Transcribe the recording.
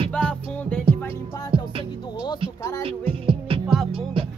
Afunda, ele vai limpar até o sangue do rosto, caralho, ele nem limpa a bunda.